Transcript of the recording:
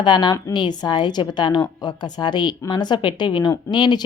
సమాధానం నీ సాయి చెబుతాను. ఒక్కసారి మనసు పెట్టి విను. నేను.